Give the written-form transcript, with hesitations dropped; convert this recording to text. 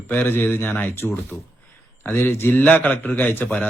Prepare ചെയ്ത് ഞാൻ അയച്ചു കൊടുത്തു. അതിൽ ജില്ലാ കളക്ടർക്ക് അയച്ച പരാതി.